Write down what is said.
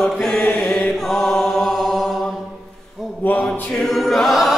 Capon. Won't you